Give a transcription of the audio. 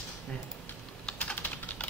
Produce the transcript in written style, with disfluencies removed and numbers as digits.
네.